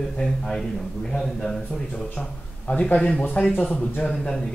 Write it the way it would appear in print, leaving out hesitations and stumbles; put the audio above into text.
된 아이를 연구를 해야 된다는 소리죠. 그렇죠? 아직까지는 뭐 살이 쪄서 문제가 된다는 얘기.